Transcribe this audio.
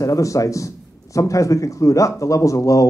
At other sites, sometimes we conclude, oh, the levels are low,